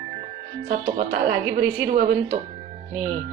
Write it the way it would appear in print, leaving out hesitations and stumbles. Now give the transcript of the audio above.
Satu kotak lagi berisi dua bentuk. Nih.